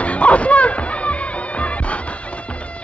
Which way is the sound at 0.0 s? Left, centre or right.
Left.